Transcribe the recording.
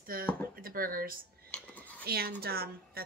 The burgers. And that's